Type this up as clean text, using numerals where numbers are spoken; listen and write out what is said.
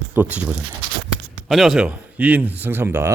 또 뒤집어졌네. 안녕하세요. 이인 상사입니다.